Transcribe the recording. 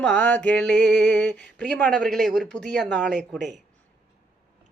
மகளே. பிரியமானவர்களே, ஒரு புதிய நாளை கூட.